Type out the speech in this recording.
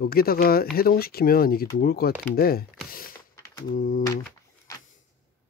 여기다가 해동시키면 이게 녹을 것 같은데.